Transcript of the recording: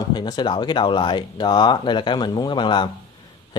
Thì nó sẽ đổi cái đầu lại. Đó, đây là cái mình muốn các bạn làm.